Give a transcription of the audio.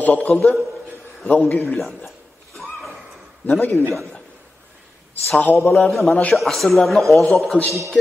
Ozod qildi va unga uylandi. Nimaga uylandi? Sahobalarni mana shu asirlarni ozod qilishlikka.